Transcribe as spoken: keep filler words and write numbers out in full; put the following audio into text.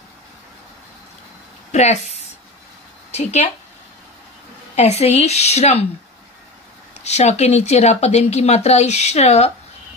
Press, ठीक है। ऐसे ही श्रम, श के नीचे र पदेन की मात्रा आई श्र।